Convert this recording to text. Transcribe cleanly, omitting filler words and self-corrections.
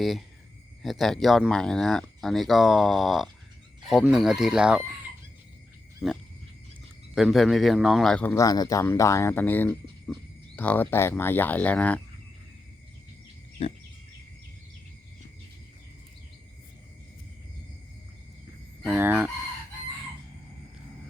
ให้แตกยอดใหม่นะฮะอันนี้ก็ ครบ1 อาทิตย์แล้ว เนี่ย เป็นเพื่อนมีเพียงน้องหลายคนก็อาจจะจำได้นะตอนนี้ เขาก็แตกมาใหญ่แล้วนะ เนี่ย นะฮะ